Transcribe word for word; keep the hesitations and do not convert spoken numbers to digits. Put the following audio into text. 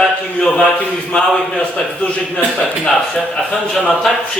Takim i owakim, i w małych miastach, w dużych miastach, i na wsiach, a Chełmża ma tak.